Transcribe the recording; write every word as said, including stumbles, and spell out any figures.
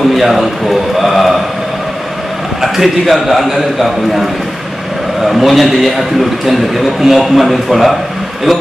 Mi yalan ko a critical da angalel ka ko ñaame mo ñande ye hakkilode kende ke ɓe kuma kuma nden fola. Eɓe.